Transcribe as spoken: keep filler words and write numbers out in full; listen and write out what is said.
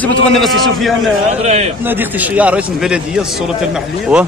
تغني غسي سفيان نادي أختي الشيار رئيس البلدية السلطة المحلية.